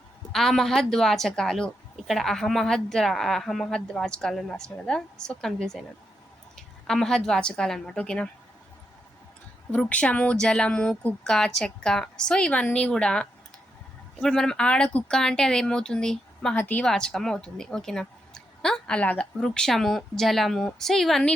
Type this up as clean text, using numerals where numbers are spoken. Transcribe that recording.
ఆ మహద్వాచకాలు. ఇక్కడ అహమహద్వాచకాలు అని రాసిన కదా, సో కన్ఫ్యూజ్ అయినాను. అమహద్వాచకాలు అనమాట. ఓకేనా? వృక్షము, జలము, కుక్క, చెక్క. సో ఇవన్నీ కూడా ఇప్పుడు మనం ఆడ కుక్క అంటే అదేమవుతుంది? మహతీ వాచకం అవుతుంది. ఓకేనా? అలాగా వృక్షము, జలము, సో ఇవన్నీ.